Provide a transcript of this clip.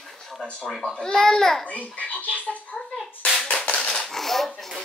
Tell that story about that Mama. Lake. Oh, yes, that's perfect.